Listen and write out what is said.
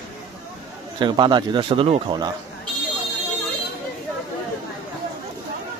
这个八大局的十字路口呢。